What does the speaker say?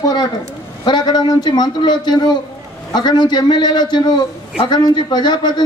పోరాటం. మరి అక్కడ నుంచి మంత్రులు వచ్చిండ్రు, అక్కడ నుంచి ఎమ్మెల్యేలు వచ్చిండ్రు, అక్కడ నుంచి ప్రజాప్రతినిధులు.